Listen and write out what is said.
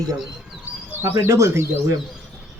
જવું, આપણે ડબલ થઈ જવું એમ.